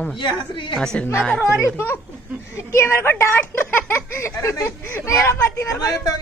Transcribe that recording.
ये हंस रही है। हंस रही। मैं तो रो रही हूँ कि मेरे को डांट रहा है। अरे नहीं, मेरा पति मेरे को। तो।